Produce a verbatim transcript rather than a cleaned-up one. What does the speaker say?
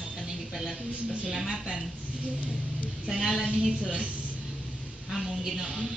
Kaning gipasalamatan sa ngalan ni Jesus among Ginoo.